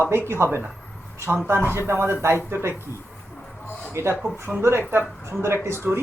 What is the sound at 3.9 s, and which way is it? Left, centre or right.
A man's voice, right.